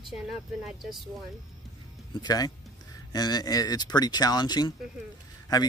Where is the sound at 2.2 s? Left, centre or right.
Centre.